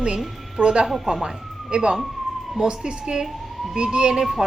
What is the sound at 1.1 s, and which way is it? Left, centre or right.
Speech, centre.